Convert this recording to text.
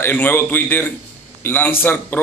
El nuevo Twitter Lanzar Pro.